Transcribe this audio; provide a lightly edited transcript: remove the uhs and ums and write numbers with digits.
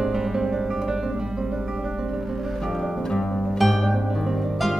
(no speech)